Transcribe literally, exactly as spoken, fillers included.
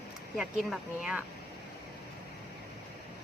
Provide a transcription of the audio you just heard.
อยากกินแบบนี้อะ